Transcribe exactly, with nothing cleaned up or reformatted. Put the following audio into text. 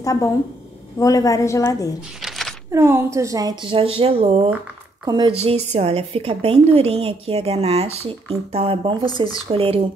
Tá bom, vou levar à geladeira. Pronto, gente, já gelou. Como eu disse, olha, fica bem durinha aqui a ganache, então é bom vocês escolherem um